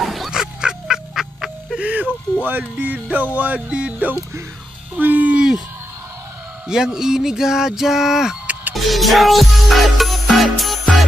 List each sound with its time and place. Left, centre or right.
0.0 s duck: centre
0.3 s music: centre
1.8 s a sound: right
2.4 s music: right
6.7 s a sound: centre
8.7 s music: centre